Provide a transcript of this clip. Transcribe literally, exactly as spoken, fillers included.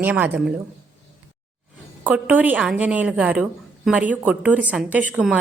ధన్యవాదములు. కొట్టూరి ఆంజనేయులు గారు మరియు కొట్టూరి సంతోష్ కుమార్.